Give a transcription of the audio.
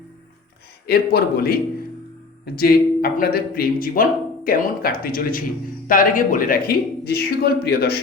এরপর বলি যে আপনাদের প্রেম জীবন কেমন কাটতে চলেছে। তার আগে বলে রাখি যে সকল প্রিয় দর্শক।